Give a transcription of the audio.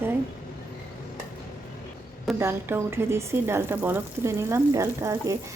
ডালটা উঠে দিছি, ডালটা বলক তুলে নিলাম। ডালটা আগে।